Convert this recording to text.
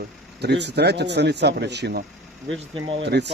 знімали на 33 це не ця камеру. Причина. Ви ж знімали на